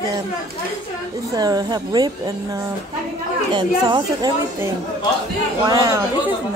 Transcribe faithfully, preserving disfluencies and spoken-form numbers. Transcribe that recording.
Them. It's uh, have rib and uh, and sauce and everything. Wow, this is.